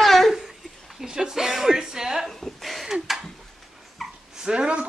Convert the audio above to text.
You show Santa where to sit. Santa's.